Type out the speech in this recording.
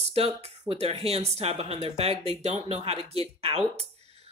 Stuck with their hands tied behind their back. They don't know how to get out.